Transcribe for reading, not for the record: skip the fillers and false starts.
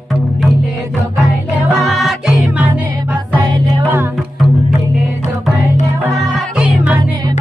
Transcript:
दिले जोगाई लेवा की मने बसाई लेवा, दिले जोगाई लेवा की मने।